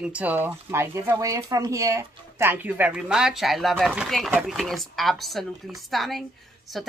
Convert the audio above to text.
To my giveaway from here. Thank you very much. I love everything. Everything is absolutely stunning. So.